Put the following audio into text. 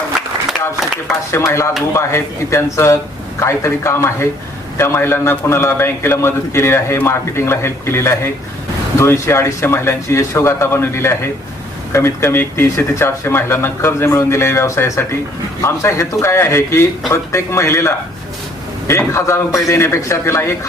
400 ते 500 महिला आज उभा आहेत की त्यांचं काहीतरी काम आहे. त्या महिलांना कुणाला बँकेला मदत केलेली आहे, मार्केटिंगला हेल्प केलेली आहे. 200-250 महिलांची यशोगाथा बनवलेली आहे. कमीत कमी एक 300 ते 400 महिलांना कर्ज मिळवून दिले आहे व्यवसायासाठी. आमचा हेतू काय आहे की प्रत्येक महिलेला 1000 रुपये देण्यापेक्षा तिला एक